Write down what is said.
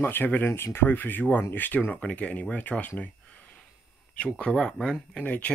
Much evidence and proof as you want, you're still not going to get anywhere, trust me. It's all corrupt, man. NHS.